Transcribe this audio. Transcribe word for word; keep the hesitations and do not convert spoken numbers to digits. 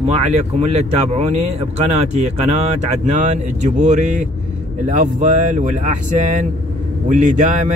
ما عليكم الا تتابعوني بقناتي، قناة عدنان الجبوري، الأفضل والأحسن واللي دائما.